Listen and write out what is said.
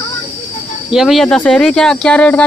ये भैया दशहरी क्या क्या रेट का?